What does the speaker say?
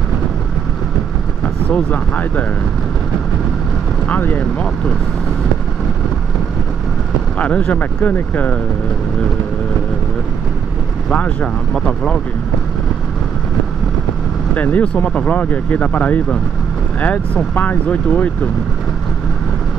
A Souza Rider, Alien Motos, Laranja Mecânica, Vaja Motovlog, Denilson Motovlog aqui da Paraíba, Edson Paz 88.